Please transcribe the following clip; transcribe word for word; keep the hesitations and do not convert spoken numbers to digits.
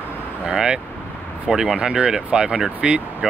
All right, forty-one hundred at five hundred feet, go.